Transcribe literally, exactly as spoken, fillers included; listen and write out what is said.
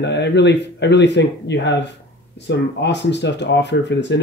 I really, I really think you have some awesome stuff to offer for this industry.